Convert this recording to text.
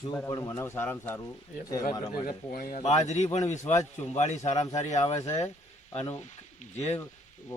છું, પણ મને સારામાં સારું છે મારા માટે. બાજરી પણ વિશ્વાસ 44 સારામાં સારી આવે છે અને જે.